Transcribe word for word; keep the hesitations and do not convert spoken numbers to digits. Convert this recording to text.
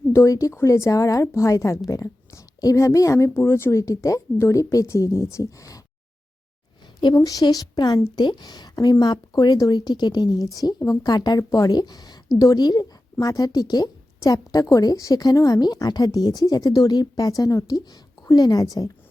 দড়িটি খুলে যাওয়ার আর ভয় থাকবে না। এইভাবেই আমি পুরো চুড়িটিতে দড়ি পেঁচিয়ে নিয়েছি এবং শেষ প্রান্তে আমি মাপ করে দড়িটি কেটে নিয়েছি এবং কাটার পরে দড়ির মাথাটিকে চ্যাপটা করে সেখানেও আমি আঠা দিয়েছি, যাতে দড়ির পেঁচানোটি খুলে না যায়।